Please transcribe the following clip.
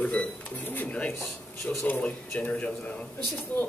Ooh, nice. She looks a little like January Jones in that one. It's just a little.